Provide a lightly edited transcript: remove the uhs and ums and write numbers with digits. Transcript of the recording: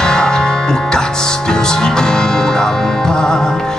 有 guts 就是有人拍。